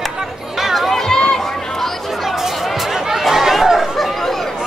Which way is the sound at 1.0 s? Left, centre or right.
Left.